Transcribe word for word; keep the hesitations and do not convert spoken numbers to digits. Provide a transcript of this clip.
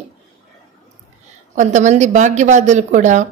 కొంతమంది భాగ్యవాదులు కూడా.